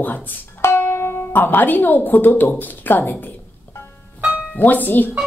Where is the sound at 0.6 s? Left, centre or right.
Left.